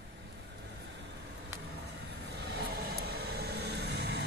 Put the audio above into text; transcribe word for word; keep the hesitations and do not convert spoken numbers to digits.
(no speech)